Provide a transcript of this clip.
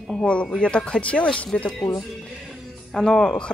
голову. Я так хотела себе такую. Оно